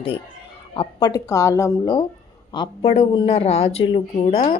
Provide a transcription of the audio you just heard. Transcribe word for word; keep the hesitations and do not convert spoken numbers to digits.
అప్పటి కాలంలో అప్పుడు ఉన్న రాజులు కూడా.